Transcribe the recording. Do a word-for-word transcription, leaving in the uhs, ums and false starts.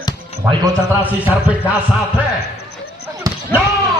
Baik konsentrasi servis Kasate. No.